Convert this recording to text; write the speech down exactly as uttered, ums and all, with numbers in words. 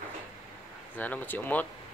Giá là một triệu mốt.